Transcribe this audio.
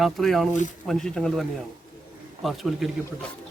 യാത്രയാണ് ഒരു മനുഷ്യച്ചങ്ങല തന്നെയാണ് പാർശ്വവൽക്കരിക്കപ്പെട്ട.